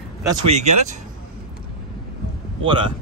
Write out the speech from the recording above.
That's where you get it. What a